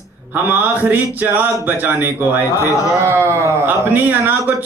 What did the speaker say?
हम आखिरी चिराग बचाने को आए थे। अपनी अना को।